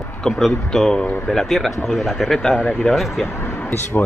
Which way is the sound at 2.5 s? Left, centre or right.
Centre.